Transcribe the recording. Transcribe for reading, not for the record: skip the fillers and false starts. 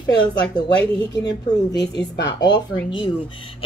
Feels like the way that he can improve this is by offering you